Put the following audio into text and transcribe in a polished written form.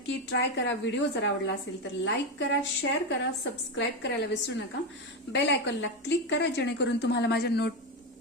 की ट्राय करा. व्हिडिओ जर आवडला असेल तर लाईक करा, शेअर करा, सबस्क्राईब करायला विसरू नका. बेल आयकॉनला क्लिक करा, जेणेकरून तुम्हाला माझ्या नोट.